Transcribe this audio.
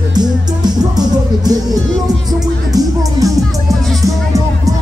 Got a proper fucking ticket. Loads of wicked people, you guys are strong.